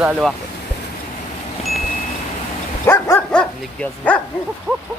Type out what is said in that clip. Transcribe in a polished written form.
لوحدك. ابن الجزمة.